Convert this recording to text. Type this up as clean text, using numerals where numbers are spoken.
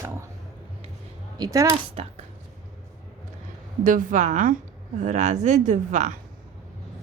I teraz tak. 2 razy 2.